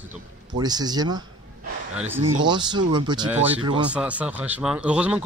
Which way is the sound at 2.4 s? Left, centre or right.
Centre.